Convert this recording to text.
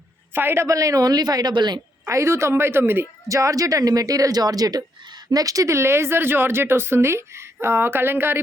599, only 599, 599. Georgette అండి, material georgette. Next ఇది laser georgette వస్తుంది, కలంకారీ.